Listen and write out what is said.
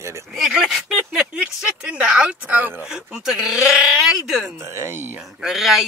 Jij ligt niet. Ik lig niet, nee, ik zit in de auto om te rijden. Rijden. Rijden.